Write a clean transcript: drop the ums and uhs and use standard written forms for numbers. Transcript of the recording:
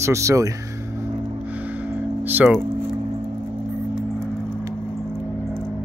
So silly. So.